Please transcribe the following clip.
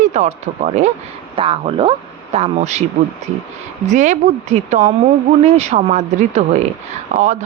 অর্থ করে তা হলো তামসী বুদ্ধি। যে বুদ্ধি তমগুণে সমাদৃত হয়ে।